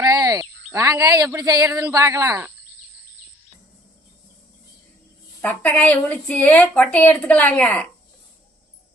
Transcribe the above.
வாங்க எப்படி செய்யறதுன்னு பார்க்கலாம். தட்டக்காயை உளிச்சு கொட்டையை எடுத்துக்கலாங்க.